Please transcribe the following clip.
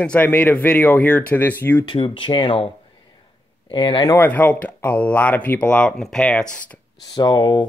Since I made a video here to this YouTube channel, and I know I've helped a lot of people out in the past, so